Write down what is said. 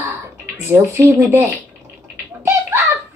Zilfi Wibe.